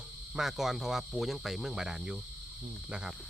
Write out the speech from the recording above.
มาก่อน เพราะว่าปู่ยังไปเมืองบาดาลอยู่นะครับ